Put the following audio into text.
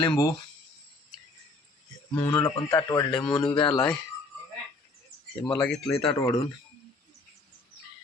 लिंबू. मोनूला पण ताट वाढलंय, मोनू बी आलाय. हे मला घेतलंय ताट वाढून.